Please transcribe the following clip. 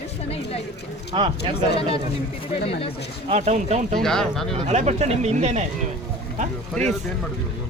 ಹಾಂ, ಹಾಂ, town town town. ಹಳೆ ಬಸ್ ಸ್ಟ್ಯಾಂಡ್ ನಿಮ್ಮ ಹಿಂದೆನೆ. ಪರಿಹಾರದ ಏನು ಮಾಡಿದ್ವಿ?